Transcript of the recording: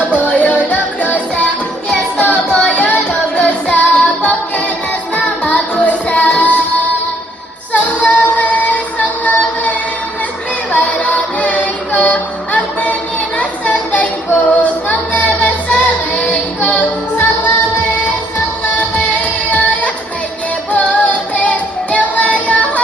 Тобою люблюся, я з тобою люблюся, поки не зна матуся. Соловей, соловей, не співай раненько, а мені на серденько знов не веселенько. Соловей, соловей, о, як мені бути, мила його.